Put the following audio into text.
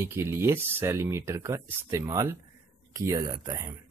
के लिए सैलीमीटर का इस्तेमाल किया जाता है।